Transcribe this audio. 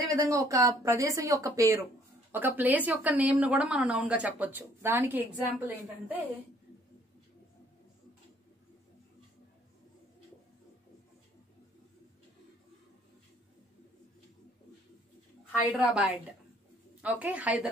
విధంగా ఒక ప్రదేశం యొక్క పేరు, ఒక ప్లేస్ యొక్క నేమ్ ను కూడా మనం నౌన్ గా చెప్పొచ్చు. దానికి ఎగ్జాంపుల్ ఏంటంటే హైదరాబాద్. ఓకే,